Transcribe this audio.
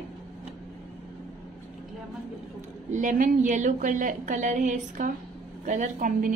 Lemon yellow colour है इसका colour combination.